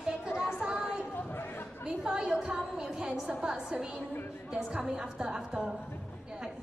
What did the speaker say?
ください。 Before you come, you can support Serene that's coming after. はい。